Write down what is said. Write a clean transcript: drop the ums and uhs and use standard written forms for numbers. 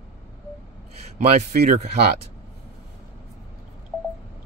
My feet are hot.